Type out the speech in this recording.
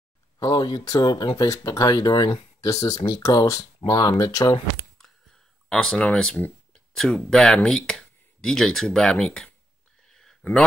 Hello YouTube and Facebook, how you doing? This is Mikos Milan Mitchell, also known as Too Bad Meek, DJ Too Bad Meek. No,